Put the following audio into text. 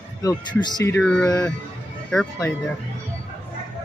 Little two-seater airplane there.